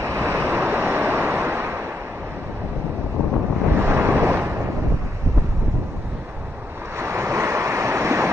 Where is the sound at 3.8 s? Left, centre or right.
Right.